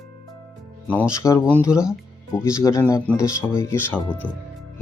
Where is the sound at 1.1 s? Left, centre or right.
Centre.